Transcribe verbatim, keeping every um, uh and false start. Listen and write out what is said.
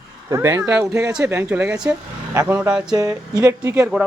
তো ব্যাংকটা উঠে গেছে, ব্যাংক চলে গেছে, এখন ওটা হচ্ছে ইলেকট্রিকের গোডাউন।